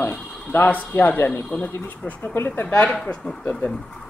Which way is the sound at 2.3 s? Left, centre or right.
Left.